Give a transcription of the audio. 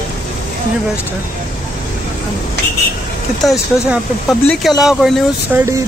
ये बेस्ट है। कितना स्पेस है यहाँ पे, पब्लिक के अलावा कोई नहीं, उस साइड ही।